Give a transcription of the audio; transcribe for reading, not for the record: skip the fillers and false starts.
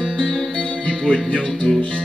И поднял тост.